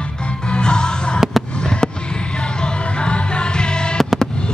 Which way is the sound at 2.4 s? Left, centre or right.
Left.